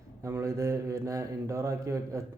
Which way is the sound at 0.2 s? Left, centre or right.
Right.